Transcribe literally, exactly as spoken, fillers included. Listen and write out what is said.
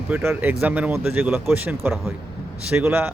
Computer এক্সামের মধ্যে যেগুলো কোয়েশ্চেন করা হয় সেগুলা।